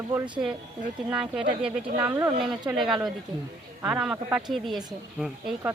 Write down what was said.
বলছে যে কি না, এটা দিয়ে বেটি নামলো, নেমে চলে গেল ওদিকে, আর আমাকে পাঠিয়ে দিয়েছে। এই কথা।